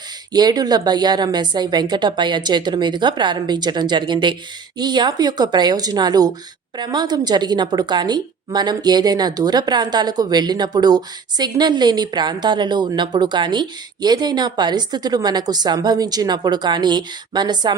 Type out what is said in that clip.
ఏడుళ్ల Bayyaram SI Venkatappayya చేతుల మీదుగా ప్రారంభించడం జరిగింది. ఈ యాప్ యొక్క ప్రయోజనాలు: ప్రమాదం జరిగినప్పుడు కానీ, మనం ఏదైనా దూర ప్రాంతాలకు వెళ్ళినప్పుడు, సిగ్నల్ లేని ప్రాంతాలలో ఉన్నప్పుడు కానీ, ఏదైనా పరిస్థితులు మనకు సంభవించినప్పుడు కానీ మన